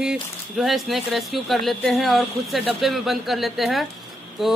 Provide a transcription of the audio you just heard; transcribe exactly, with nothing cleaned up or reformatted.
जो है snake rescue कर लेते हैं और खुद से डब्बे में बंद कर लेते हैं। तो।